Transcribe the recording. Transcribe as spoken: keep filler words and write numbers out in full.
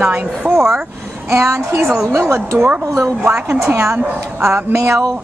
Nine four, and he's a little adorable little black and tan uh, male.